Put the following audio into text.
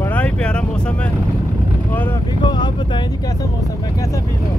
बड़ा ही प्यारा मौसम है। और अभी को आप बताएं जी कैसा मौसम है, कैसा फील हो?